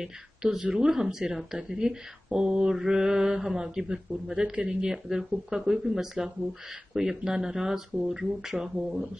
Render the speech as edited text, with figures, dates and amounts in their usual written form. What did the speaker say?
तो ज़रूर हमसे राब्ता करें और हम आपकी भरपूर मदद करेंगे। अगर हुब का कोई भी मसला हो, कोई अपना नाराज़ हो, रूठ रहा हो,